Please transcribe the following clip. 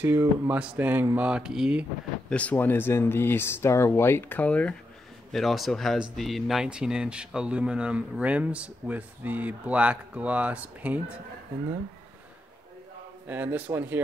Mustang Mach-E. This one is in the star white color. It also has the 19-inch aluminum rims with the black gloss paint in them. And this one here